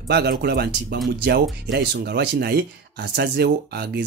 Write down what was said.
Baagala okulaba nti bamuggyawo, era ensonga lwaki naye asazeewo.